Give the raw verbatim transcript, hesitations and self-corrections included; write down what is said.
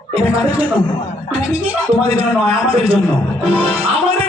এটা কাদের জন্য? তোমাদের জন্য নয়, আমাদের জন্য। আমাদের।